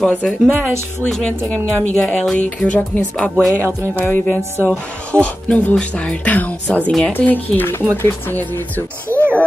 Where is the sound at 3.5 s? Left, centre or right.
Right.